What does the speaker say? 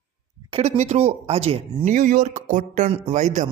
ખેડૂત મિત્રો, આજે New York cotton વાયદા.